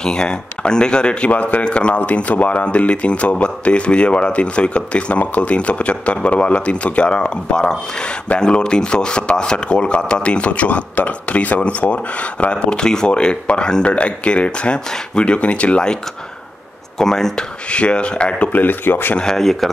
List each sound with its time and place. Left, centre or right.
0.0 s speech: centre
1.3 s speech: left
17.0 s speech: centre
17.6 s speech: left
18.5 s speech: left
19.1 s speech: centre